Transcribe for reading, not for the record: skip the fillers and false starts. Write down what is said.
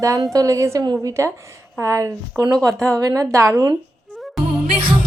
দুর্দান্ত লেগেছে মুভিটা, আর কোনো কথা হবে না, দারুণ।